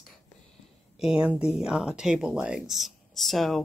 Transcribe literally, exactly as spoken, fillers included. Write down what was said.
and the uh, table legs. So.